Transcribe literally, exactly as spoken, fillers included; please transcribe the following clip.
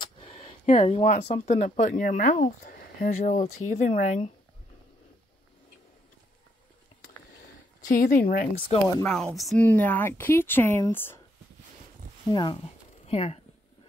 Here, you want something to put in your mouth? Here's your little teething ring. Teething rings go in mouths, not keychains. No. Here.